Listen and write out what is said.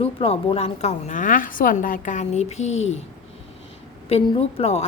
รูปหล่อโบราณเก่านะ ส่วนรายการนี้พี่ เป็นรูปหล่อ